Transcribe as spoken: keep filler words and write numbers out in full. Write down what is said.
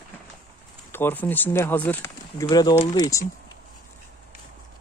Torfun içinde hazır gübre de olduğu için.